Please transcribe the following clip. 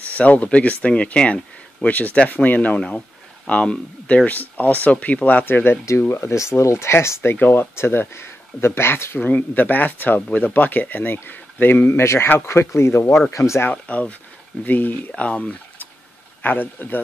Sell the biggest thing you can, which is definitely a no-no. There's also people out there that do this little test. They go up to the bathroom, the bathtub with a bucket, and they measure how quickly the water comes out of the